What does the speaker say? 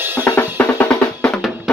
(no speech)